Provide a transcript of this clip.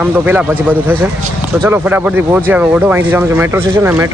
આમ તો પહેલાં પછી બધું થશે. તો ચલો, ફટાફટથી પહોંચી હવે ઓઢવ. અહીંથી જવાનું છે મેટ્રો સ્ટેશન અને મેટ્રો.